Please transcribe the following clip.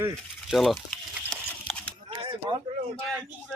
চলো।